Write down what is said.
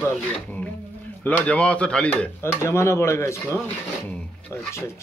डाल दिया। लो जमा तो ठाली दे। अब जमाना पड़ेगा इसको। हाँ? अच्छा।